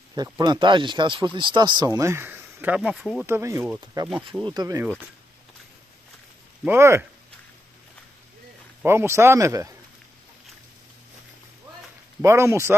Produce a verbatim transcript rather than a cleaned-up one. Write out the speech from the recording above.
Quer plantar, gente, aquelas frutas de estação, né? Acaba uma fruta, vem outra. Acaba uma fruta, vem outra. Amor! Bora almoçar, minha velha? Bora almoçar.